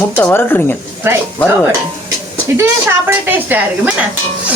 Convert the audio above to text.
முட்டை வறுக்குறீங்க. ரைட். வறுவல். இது சாப்பிட டேஸ்டா இருக்கும் என்ன?